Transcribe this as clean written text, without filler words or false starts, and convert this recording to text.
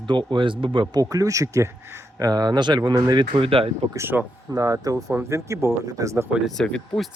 До ОСББ по ключики. На жаль, вони не відповідають поки що на телефон дзвінки, бо люди знаходяться в відпустці.